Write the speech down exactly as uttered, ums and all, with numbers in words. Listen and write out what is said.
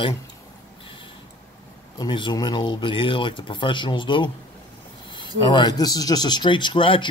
Let me zoom in a little bit here like the professionals do. All right, this is just a straight scratch.